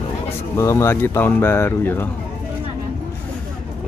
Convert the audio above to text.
Belum lagi tahun baru ya.